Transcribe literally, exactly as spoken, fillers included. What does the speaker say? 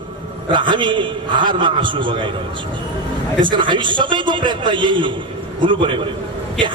र हामी हारमा आँसु बगाइरहन्छौँ। त्यसकारण हामी सबैको प्रयत्न यही हो, हुनु पर्यो कि।